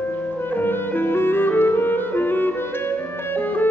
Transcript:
(no speech)